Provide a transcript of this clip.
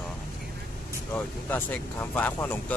Rồi chúng ta sẽ khám phá khoang động cơ.